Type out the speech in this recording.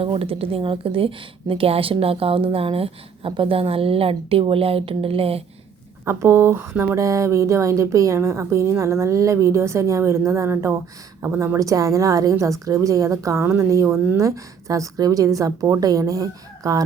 കൊടുത്തിട്ട് നിങ്ങൾക്കിത് ഇന്ന് ക്യാഷ് ഉണ്ടാക്കാവുന്നതാണ്. അപ്പോൾ ഇതാ നല്ല അടിപൊളിയായിട്ടുണ്ടല്ലേ. അപ്പോൾ നമ്മുടെ video wind up ചെയ്യാണ്. അപ്പോൾ ഇനി നല്ല നല്ല വീഡിയോസായി ഞാൻ വരുന്നതാണ് കേട്ടോ. അപ്പോൾ നമ്മുടെ ചാനൽ ആരെയും സബ്സ്ക്രൈബ് ചെയ്യാതെ കാണുന്നുണ്ടെങ്കിൽ ഒന്ന് സബ്സ്ക്രൈബ് ചെയ്ത് സപ്പോർട്ട് ചെയ്യണേ. കാരണം.